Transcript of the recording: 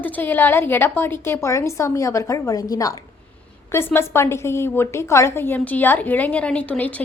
பொதுச் செயலாளர் எடப்பாடி கே பழனிசாமி அவர்கள் வழங்கினார். கிறிஸ்துமஸ் பண்டிகையை ஒட்டி கழக எம்ஜிஆர் இளைஞரணி துணை.